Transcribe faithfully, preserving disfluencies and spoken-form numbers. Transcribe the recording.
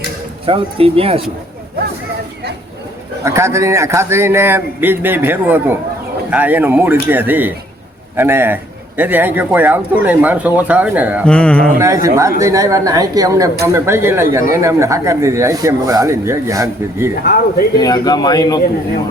ચૌદથી બ્યાસી. અખાત્રીને અખાત્રીને બીજ બે ભેરું હતું. હા, એનું મૂળ ઇતિહાસ એ. અને તેથી અહીં કે કોઈ આવતું નહીં, માણસો ઓછા આવે ને. અમે અહીંથી ભાત લઈને આવ્યા એટલે અહીંથી અમને અમે પૈકી લઈ ગયા ને એને અમને હાકર દીધી. અહીંથી અમે બધા હાલીને જઈ ગયા શાંતિ ધીરે. આ ગામ અહીં નહોતું.